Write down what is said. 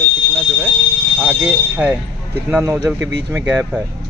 कितना जो है आगे है, कितना नोजल के बीच में गैप है।